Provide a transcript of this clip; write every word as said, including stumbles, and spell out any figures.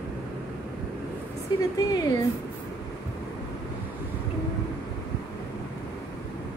See the tail.